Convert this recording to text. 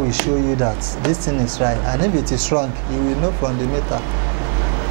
Will show you that this thing is right, and if it is wrong, you will know from the meter.